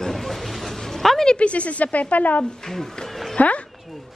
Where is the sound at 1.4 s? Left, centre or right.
Left.